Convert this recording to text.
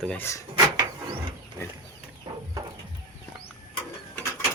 Ito guys. Ayan.